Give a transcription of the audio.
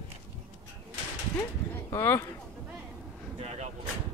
Oh. Here, I got one.